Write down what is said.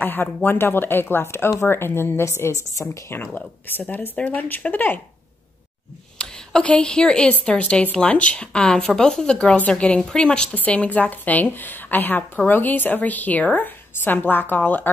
I had one deviled egg left over, and then this is some cantaloupe. So that is their lunch for the day. Okay, here is Thursday's lunch. For both of the girls, they're getting pretty much the same exact thing. I have pierogies over here, some black